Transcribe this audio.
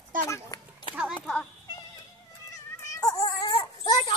Thao, thao.